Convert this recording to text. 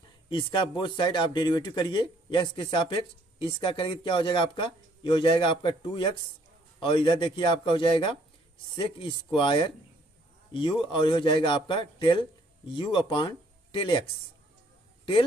इसका both side आप derivative करिए एक्स के सापेक्ष, इसका करेंगे तो क्या हो जाएगा आपका, ये हो जाएगा आपका 2x और इधर देखिए आपका हो जाएगा sec square you और ये हो जाएगा आपका del u upon del x। Del।